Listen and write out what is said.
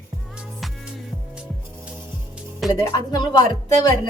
അത് നമ്മൾ വറുത്ത് വരുന്ന.